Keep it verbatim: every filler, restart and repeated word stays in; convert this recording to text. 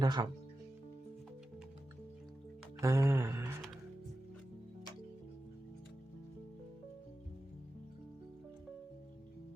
นะครับ อ่า